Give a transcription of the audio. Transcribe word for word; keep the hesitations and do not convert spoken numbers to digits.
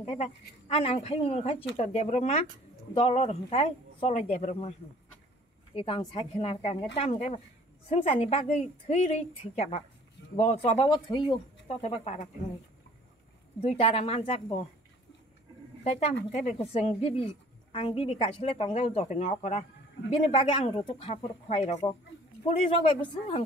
Hingkai ba anang phayung khai Chito Debbarma dolor hingkai Choloi Debbarma ikang sai khnar ka hingkai tam hingkai swngcharni bagui thui rui thwikha ba bo choba o thuio totoba para thangui dui tara manjak bo tei tamo hingkai bo chwng bibi ang bibi kaisa le tongjao jotoni okora bini bagui ang rutuk khapur khowai rogo police rok bai bwswk ang.